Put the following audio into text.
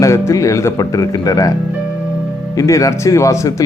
எழுதப்பட்டிருக்கின்றன. இன்றைய நற்செய்தி வாசகத்தில்.